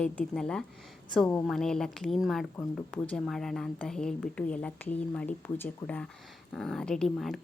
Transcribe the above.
ಇದ್ದಿದ್ನಲ್ಲ, so ಮನೆಯೆಲ್ಲ clean ಮಾಡಿಕೊಂಡು ಪೂಜೆ ಮಾಡೋಣ ಅಂತ ಹೇಳಿಬಿಟ್ಟು ಎಲ್ಲ ಕ್ಲೀನ್ ಮಾಡಿ ಪೂಜೆ ಕೂಡ ರೆಡಿ ಮಾಡಿ.